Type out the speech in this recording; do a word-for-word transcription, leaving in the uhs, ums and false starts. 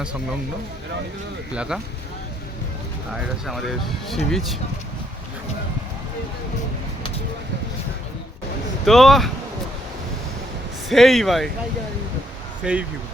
সংলগ্ন এলাকা। আর এটা হচ্ছে আমাদের সি বিচ। তো সেই ভাই, সেই ভিউ।